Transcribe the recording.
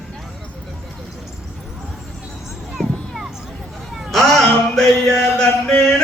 ஆந்தைய தன்னே.